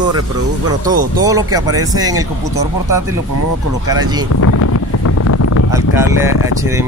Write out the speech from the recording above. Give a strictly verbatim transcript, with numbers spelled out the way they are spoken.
Reproduce, bueno, todo, todo lo que aparece en el computador portátil lo podemos colocar allí al cable H D M I.